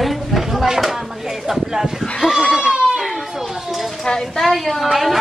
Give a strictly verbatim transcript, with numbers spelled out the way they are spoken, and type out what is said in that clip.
Mayaman kayo sa vlog. Kain tayo.